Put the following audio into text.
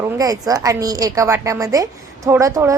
घ्यायचं आणि एका वाट्यामध्ये थोडं थोडं.